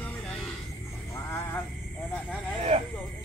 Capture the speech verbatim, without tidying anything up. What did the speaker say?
À, để, để, để.